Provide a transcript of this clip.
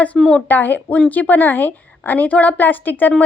मोठा आहे, उंची पण आहे आणि थोडा प्लास्टिकचा.